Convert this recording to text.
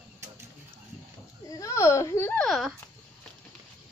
Loh, loh.